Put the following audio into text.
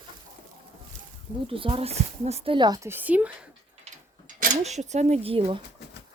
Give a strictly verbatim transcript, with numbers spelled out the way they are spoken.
Буду зараз настеляти всім, тому що це не діло.